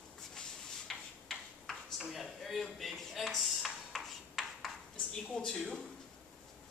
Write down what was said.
So we have area of big X is equal to